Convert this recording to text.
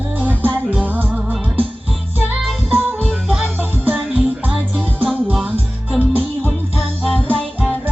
ตลอด ฉันต้องการให้ตาฉันสว่าง จะมีหนทางอะไรอะไร